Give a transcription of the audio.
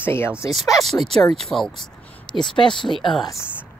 Especially church folks, especially us.